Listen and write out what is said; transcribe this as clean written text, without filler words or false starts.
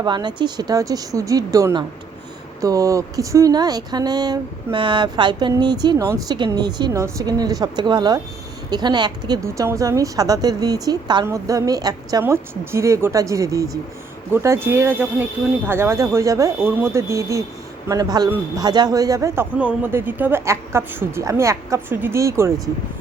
বানাচ্ছি সেটা হচ্ছে সুজির ডোনাট। তো কিছুই না, এখানে ফ্রাই প্যান নিয়েছি, ননস্টিকের নিয়েছি। ননস্টিকের নিলে সবথেকে ভালো হয়। এখানে 1 থেকে 2 চামচ আমি সাদা তেল দিয়েছি, তার মধ্যে আমি 1 চামচ জিরে, গোটা জিরে দিয়েছি। গোটা জিরেটা যখন একটুখানি ভাজা ভাজা হয়ে যাবে, ওর মধ্যে দিয়ে দিই, মানে ভালো ভাজা হয়ে যাবে, তখন ওর মধ্যে দিতে হবে 1 কাপ সুজি। আমি 1 কাপ সুজি দিয়েই করেছি।